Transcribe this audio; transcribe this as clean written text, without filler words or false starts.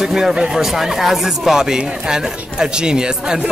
Took me there for the first time, as is Bobby, and a genius. And